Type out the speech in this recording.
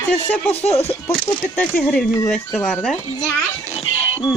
Це все по 100, по 115 гривень весь товар, да? Да.